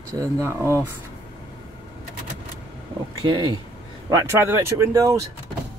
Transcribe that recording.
Turn that off. Okay. Right, try the electric windows.